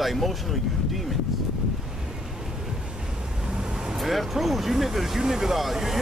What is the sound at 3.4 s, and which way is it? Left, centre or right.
Vehicle, right.